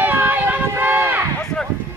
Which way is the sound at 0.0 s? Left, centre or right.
Right.